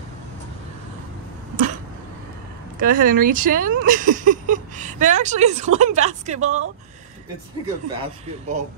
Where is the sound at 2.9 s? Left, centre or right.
Right.